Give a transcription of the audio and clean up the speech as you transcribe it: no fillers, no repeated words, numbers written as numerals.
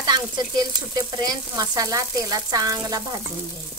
अंगचं तेल सुटेपर्यंत मसाला तेलात चांगला भाजून घ्यायचा.